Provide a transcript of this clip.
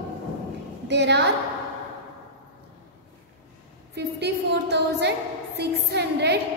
There are 54,600.